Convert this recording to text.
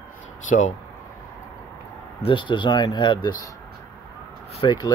So this design had this fake